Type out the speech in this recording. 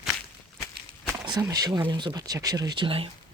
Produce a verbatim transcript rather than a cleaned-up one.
Same się łamią, zobaczcie, jak się rozdzielają.